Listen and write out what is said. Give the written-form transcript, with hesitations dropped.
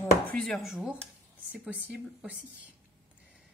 Plusieurs jours, c'est possible aussi.